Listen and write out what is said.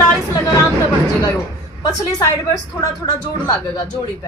40 लगा आराम से बन जाएगा यो। पछली साइड पर थोड़ा थोड़ा जोड़ लगेगा जोड़ी पे।